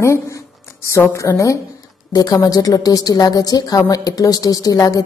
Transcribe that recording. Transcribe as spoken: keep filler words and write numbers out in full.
Soft અને દેખામાં જેટલો tasty લાગે છે, ખાવામાં એટલો જ ટેસ્ટી લાગે.